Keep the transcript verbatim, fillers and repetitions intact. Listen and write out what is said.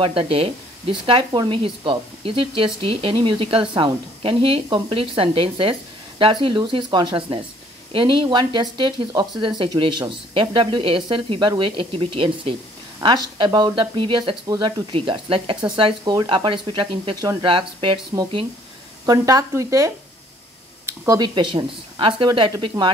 The day. Describe for me his cough. Is it chesty? Any musical sound? Can he complete sentences? Does he lose his consciousness? Anyone tested his oxygen saturations? F W A S L, fever, weight, activity and sleep. Ask about the previous exposure to triggers like exercise, cold, upper respiratory tract infection, drugs, pets, smoking, contact with a COVID patients. Ask about the atopic march.